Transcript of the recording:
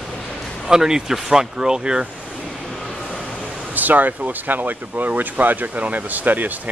Underneath your front grille here. Sorry if it looks kind of like the Blair Witch Project, I don't have the steadiest